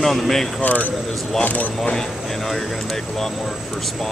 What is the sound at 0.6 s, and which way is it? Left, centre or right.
Speech, left.